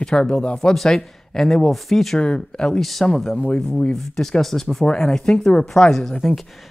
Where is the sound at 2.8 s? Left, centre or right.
Centre.